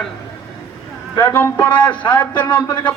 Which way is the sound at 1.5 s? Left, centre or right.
Centre.